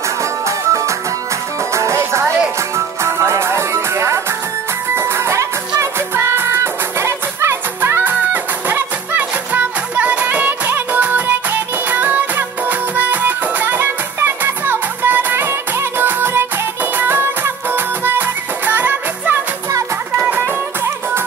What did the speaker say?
(no speech)